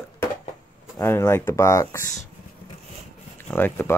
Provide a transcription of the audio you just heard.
I didn't like the box. I like the box.